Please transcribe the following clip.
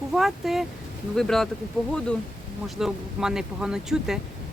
Ну, вибрала таку погоду, можливо, в мене погано чути.